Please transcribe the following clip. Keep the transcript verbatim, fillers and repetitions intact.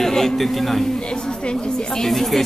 A twenty-nine. Assistant engineer. Technical.